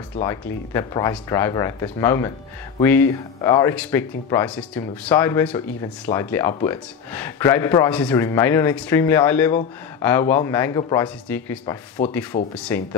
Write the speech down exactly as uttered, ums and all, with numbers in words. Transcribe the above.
Likely the price driver at this moment. We are expecting prices to move sideways or even slightly upwards. Grape prices remain on an extremely high level, uh, while mango prices decreased by forty-four percent.